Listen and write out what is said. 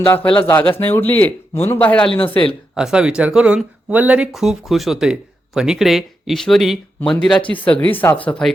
दाखवायला जागाच नाही उरलीये म्हणून बाहेर आली नसेल असा विचार करून वल्लरी खूप खुश होते. पण इकडे ईश्वरी मंदिराची सगळी साफसफाई.